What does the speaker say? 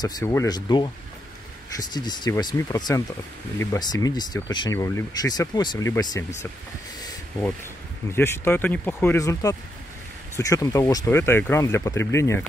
Всего лишь до 68%, либо 70%, точно не помню, либо 68, либо 70. Вот. Я считаю, это неплохой результат, с учетом того, что это экран для потребления.